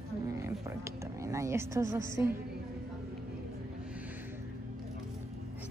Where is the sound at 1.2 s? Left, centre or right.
Centre.